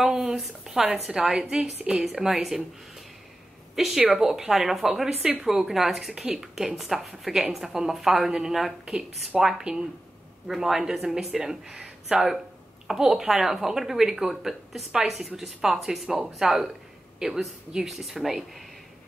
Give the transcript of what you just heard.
Long's planner today. This is amazing. This year I bought a planner and I thought I'm going to be super organised because I keep getting stuff, forgetting stuff on my phone, and then I keep swiping reminders and missing them. So I bought a planner and thought I'm going to be really good, but the spaces were just far too small, so it was useless for me.